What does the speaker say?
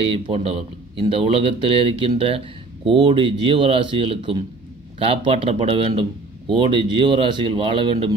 போன்றவர்கள். இந்த உலகத்தில் இருக்கின்ற கோடி ஜீவராசிகளுக்கும் காப்பாற்றப்பட வேண்டும், கோடி ஜீவராசிகள் வாழ வேண்டும்.